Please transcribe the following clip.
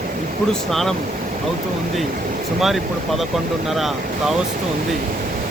ఇప్పుడు స్నానం అవుతూ ఉంది. సుమారు ఇప్పుడు 11:30 కావస్తూ ఉంది.